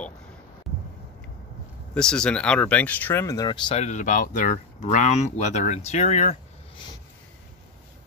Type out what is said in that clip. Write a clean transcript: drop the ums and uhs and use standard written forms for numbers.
This is an Outer Banks trim, and they're excited about their brown leather interior.